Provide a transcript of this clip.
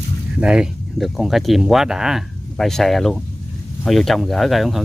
Đây, được con cá chim quá đã, bay xè luôn. Thôi vô trong gỡ coi không.